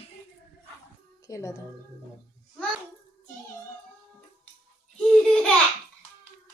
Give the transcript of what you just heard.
केलं आता.